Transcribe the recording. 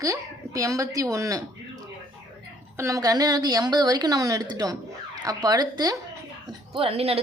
இப்போ 81. இப்போ நமக்கு ரெண்டு அடுக்கு 80 வரைக்கும் நம்ம எடுத்துட்டோம். அப்போ அடுத்து இப்போது ரெண்டின் அடுக்கு.